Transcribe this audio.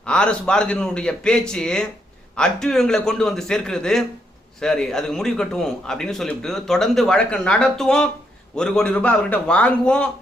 RS பாரதியினுடைய பேச்சு அட்டுழியங்களை கொண்டு வந்து சேர்க்கிறது. சரி, அதுக்கு முடிவு கட்டுவோம் அப்படின்னு சொல்லிவிட்டு தொடர்ந்து வழக்கை நடத்துவோம். 1 கோடி ரூபாய் அவர்கிட்ட வாங்குவோம்.